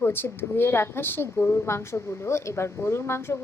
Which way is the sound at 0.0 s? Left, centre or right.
Left.